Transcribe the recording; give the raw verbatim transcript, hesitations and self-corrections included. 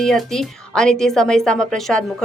હતી અને તે સમયે શ્યામાપ્રસાદ મુખર્જી.